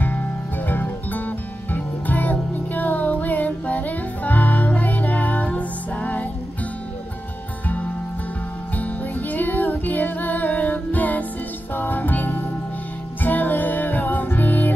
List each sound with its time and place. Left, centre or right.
0.0 s music: left
8.7 s music: left